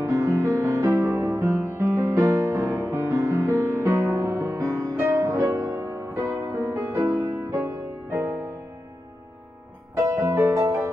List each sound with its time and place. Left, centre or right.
0.1 s music: right
10.2 s music: right